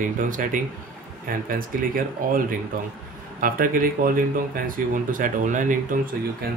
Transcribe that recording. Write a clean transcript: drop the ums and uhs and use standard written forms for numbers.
Ringtone setting and friends, click here all ringtone. After click all ringtone, friends, you want to set online ringtone, so you can